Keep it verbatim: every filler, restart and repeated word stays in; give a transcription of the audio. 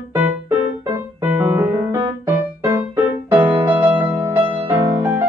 (no speech)